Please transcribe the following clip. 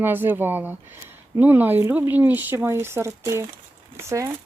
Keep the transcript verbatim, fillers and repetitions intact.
Називала. Ну, найулюбленіші мої сорти — це.